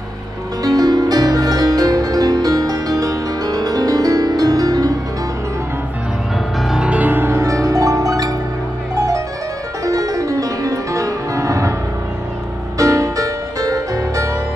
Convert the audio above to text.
(no speech)